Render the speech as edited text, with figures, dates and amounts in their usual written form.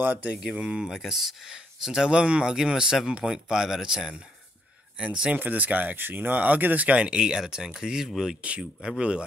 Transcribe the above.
I'll have to give him, I guess, since I love him, I'll give him a 7.5 out of 10. And same for this guy, actually. You know, I'll give this guy an 8 out of 10 because he's really cute. I really like.